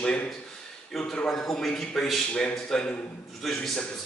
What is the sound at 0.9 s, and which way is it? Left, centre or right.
A man's voice, centre.